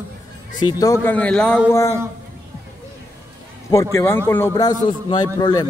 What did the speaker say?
Si tocan el agua porque van con los brazos, no hay problema.